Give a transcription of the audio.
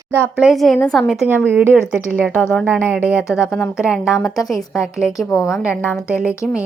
ഇത് അപ്ലൈ ചെയ്യുന്ന സമയത്ത് ഞാൻ വീഡിയോ എടുത്തിട്ടില്ല കേട്ടോ, അതുകൊണ്ടാണ് ആഡ് ചെയ്യാത്തത്. അപ്പോൾ നമുക്ക് രണ്ടാമത്തെ ഫേസ് പാക്കിലേക്ക് പോവാം. രണ്ടാമത്തേലേക്ക്.